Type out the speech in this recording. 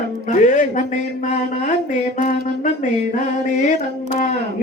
நன்னா. நன்னே நானே நானே நானே நன்னா.